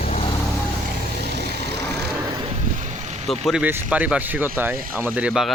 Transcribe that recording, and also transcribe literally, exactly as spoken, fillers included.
তো পরিবেশ পারিপার্শ্বিকতায় আমাদের এই বাগান।